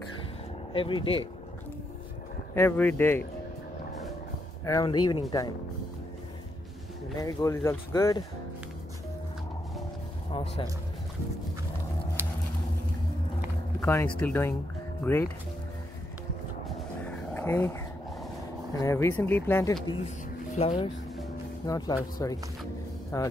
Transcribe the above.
Every day, around the evening time. The marigold is also good. Awesome. The corn is still doing great. Okay, and I have recently planted these flowers, not flowers, sorry,